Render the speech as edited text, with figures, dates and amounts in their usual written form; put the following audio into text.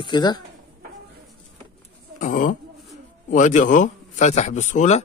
كده اهو، وادي اهو فتح بسهولة.